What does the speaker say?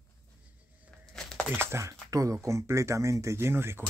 Está todo completamente lleno de cosas.